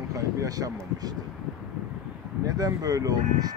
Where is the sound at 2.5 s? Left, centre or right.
Right.